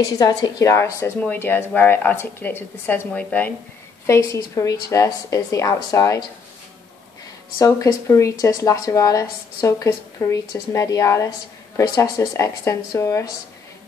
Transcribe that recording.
Facies articularis sesamoidea is where it articulates with the sesamoid bone. Facies parietalis is the outside. Sulcus parietis lateralis, sulcus parietis medialis, processus extensoris.